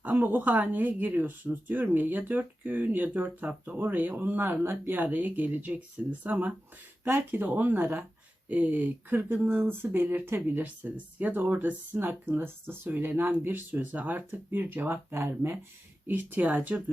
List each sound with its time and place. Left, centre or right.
0.0 s speech: right